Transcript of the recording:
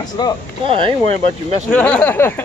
Mess it up. No, I ain't worried about you messing it up.